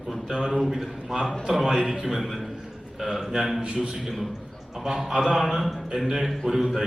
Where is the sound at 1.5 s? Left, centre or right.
Right.